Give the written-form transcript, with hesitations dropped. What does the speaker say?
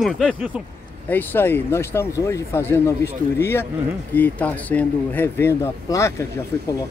Nunes, é isso, Wilson? É isso aí, nós estamos hoje fazendo uma vistoria que está sendo revendo a placa que já foi colocada.